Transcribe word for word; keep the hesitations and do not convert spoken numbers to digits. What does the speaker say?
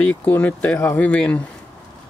Liikkuu nyt ihan hyvin.